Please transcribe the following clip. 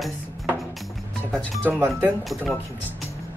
했습니다. 제가 직접 만든 고등어 김치찜.